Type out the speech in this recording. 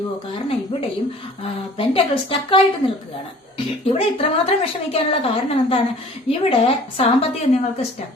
കാരണം ഇവിടെയും പെന്റക്കിൾ സ്റ്റക്കായിട്ട് നിൽക്കുകയാണ്. ഇവിടെ ഇത്രമാത്രം വിഷമിക്കാനുള്ള കാരണം എന്താണ്? ഇവിടെ സാമ്പത്തികം നിങ്ങൾക്ക്.